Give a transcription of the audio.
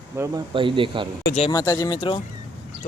બરાબર, પછી દેખાડું. જય માતાજી મિત્રો. તો.